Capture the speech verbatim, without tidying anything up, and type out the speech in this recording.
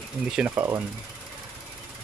Hindi siya naka-on.